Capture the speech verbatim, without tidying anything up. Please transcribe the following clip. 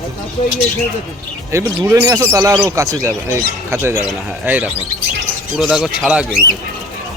একটু দূরে নিয়ে আসো, তাহলে আরও কাছে যাবে, এই খাঁচায় যাবে না। হ্যাঁ, এই দেখো, পুরো দেখো ছাড়া কিন্তু।